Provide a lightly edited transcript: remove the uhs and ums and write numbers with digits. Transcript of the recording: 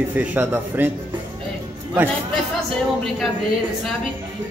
Fechado a frente. É, mas a gente vai fazer uma brincadeira, sabe?